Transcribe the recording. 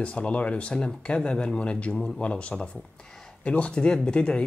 صلى الله عليه وسلم: كذب المنجمون ولو صدفوا. الأخت ديت بتدعي.